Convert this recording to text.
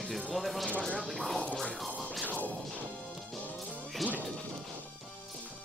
Just blow that motherfucker up like it feels great. Shoot it.